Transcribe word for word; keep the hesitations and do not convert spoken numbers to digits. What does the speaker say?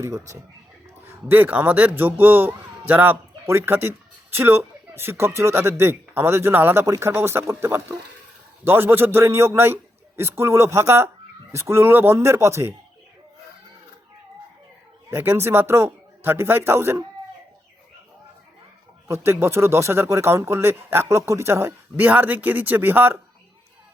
করছে। দেখ, আমাদের যোগ্য যারা পরীক্ষার্থী ছিল, শিক্ষক ছিল, তাদের দেখ, আমাদের জন্য আলাদা পরীক্ষার ব্যবস্থা করতে পারতো। দশ বছর ধরে নিয়োগ নাই, স্কুলগুলো ফাঁকা, স্কুলগুলো বন্ধের পথে। ভ্যাকেন্সি মাত্র thirty five thousand. প্রত্যেক বছরও দশ হাজার করে কাউন্ট করলে এক লক্ষ টিচার হয়। বিহার দেখিয়ে দিচ্ছে, বিহার।